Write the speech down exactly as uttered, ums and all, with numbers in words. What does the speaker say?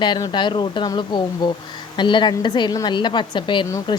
ഉണ്ടായിരുന്നു കേട്ടോ ആ ഒരു റൂട്ട് നമ്മൾ പോകുമ്പോൾ. നല്ല രണ്ട് സൈഡിലും നല്ല പച്ചപ്പായിരുന്നു.